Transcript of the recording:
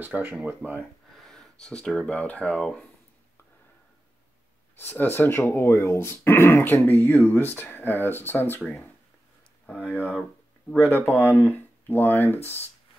Discussion with my sister about how essential oils can be used as sunscreen. I read up online that